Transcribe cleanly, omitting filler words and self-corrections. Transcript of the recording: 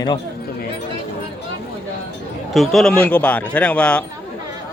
เนาะ ตัวแม่ ถือตัวละหมื่นกว่าบาทก็แสดงว่า